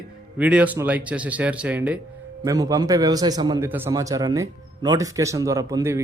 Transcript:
వీడియోస్ను like చేసి share చేయండి. మేము పంపే వ్యవసాయ సంబంధిత సమాచారాన్ని నోటిఫికేషన్ ద్వారా పొంది.